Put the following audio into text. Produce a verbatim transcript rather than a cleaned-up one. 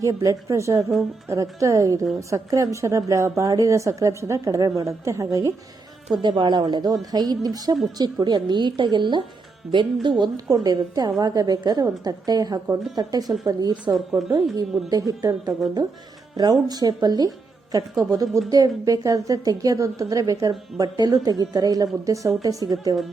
Blood pressure, ರಕ್ತ ಇದು ಸಕ್ಕರೆ ಅಂಶನ, ಬಾಡಿನ ಸಕ್ಕರೆ ಅಂಶನ ಕಡಿಮೆ ಮಾಡುತ್ತೆ. ಹಾಗಾಗಿ ಮುದ್ದೆ ಭಾಳ ಒಳ್ಳೆಯದು. ಒಂದು ಐದು ನಿಮಿಷ ಮುಚ್ಚಿಟ್ಬಿಡಿ, ಅದು ನೀಟಾಗೆಲ್ಲ ಬೆಂದು ಹೊಂದ್ಕೊಂಡಿರುತ್ತೆ. ಆವಾಗ ಬೇಕಾದ್ರೆ ಒಂದು ತಟ್ಟೆಗೆ ಹಾಕ್ಕೊಂಡು, ತಟ್ಟೆಗೆ ಸ್ವಲ್ಪ ನೀರು ಸವರ್ಕೊಂಡು ಈ ಮುದ್ದೆ ಹಿಟ್ಟನ್ನು ತಗೊಂಡು ರೌಂಡ್ ಶೇಪಲ್ಲಿ ಕಟ್ಕೋಬೋದು. ಮುದ್ದೆ ಬೇಕಾದರೆ ತೆಗಿಯೋದು ಅಂತಂದರೆ ಬೇಕಾದ್ರೆ ಬಟ್ಟೆಲೂ ತೆಗಿತಾರೆ, ಇಲ್ಲ ಮುದ್ದೆ ಸೌಟೆ ಸಿಗುತ್ತೆ ಒಂದು.